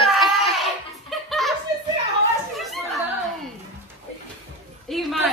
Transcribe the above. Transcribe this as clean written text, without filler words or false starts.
Eat mine.